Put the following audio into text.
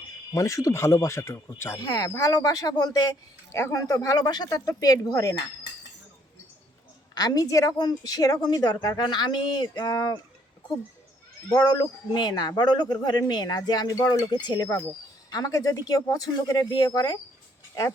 মানে শুধু ভালোবাসাটুকু চান? হ্যাঁ, ভালোবাসা বলতে এখন তো ভালোবাসা তার তো পেট ভরে না। আমি যেরকম সেরকমই দরকার, কারণ আমি খুব বড় লোক মেয়ে না, বড় লোকের ঘরের মেয়ে না যে আমি বড় লোকের ছেলে পাবো। আমাকে যদি কেউ পছন্দ করে বিয়ে করে।